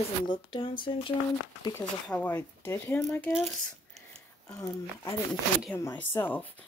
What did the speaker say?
Doesn't look Down syndrome because of how I did him, I guess. I didn't paint him myself.